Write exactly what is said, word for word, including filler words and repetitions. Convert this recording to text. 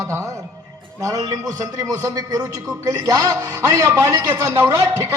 आधार. नारळ, लिंबू, संत्री, मोसंबी, पेरू, चिकू, केळी घ्या आणि या बालिकेचा नवरा ठिकाणी.